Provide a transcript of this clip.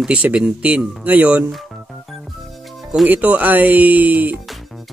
2017. Ngayon, kung ito ay